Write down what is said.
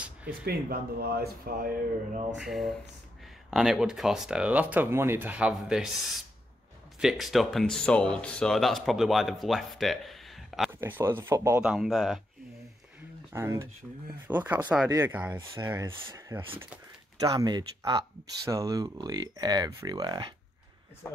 It's been vandalised, fire and all sorts. And it would cost a lot of money to have this fixed up and sold, so that's probably why they've left it. There's a football down there. Yeah, and if you look outside here, guys, there is just damage absolutely everywhere.